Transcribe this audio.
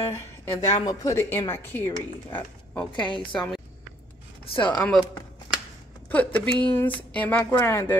And then I'm gonna put it in my Keurig. Okay, so I'm gonna put the beans in my grinder.